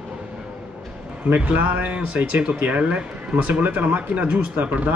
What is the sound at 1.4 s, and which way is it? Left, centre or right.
Speech, right.